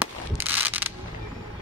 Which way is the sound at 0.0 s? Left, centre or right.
Centre.